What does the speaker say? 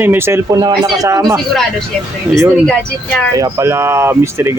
May cellphone na Ay, cellphone ko nakasama. sigurado, syempre. Ayun. Mystery gadget yan. Kaya pala mystery.